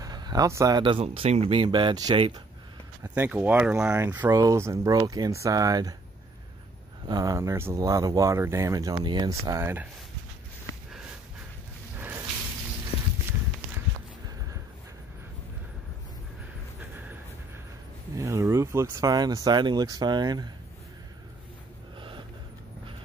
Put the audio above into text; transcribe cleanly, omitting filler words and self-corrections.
Outside doesn't seem to be in bad shape. I think a water line froze and broke inside. And there's a lot of water damage on the inside. Yeah, the roof looks fine, the siding looks fine.